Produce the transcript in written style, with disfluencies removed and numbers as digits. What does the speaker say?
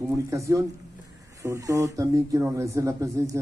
Comunicación. Sobre todo también quiero agradecer la presencia.